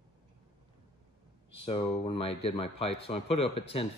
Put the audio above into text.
So when I did my pipe, so I put it up at 10